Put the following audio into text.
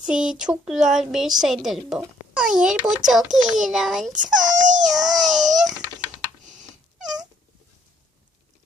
Çok güzel bir şeydir bu. Hayır, bu çok iğrenç. Hayır.